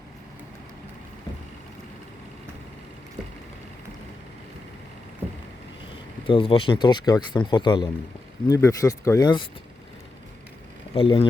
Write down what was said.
I to jest właśnie troszkę jak z tym hotelem. Niby wszystko jest, ale nie.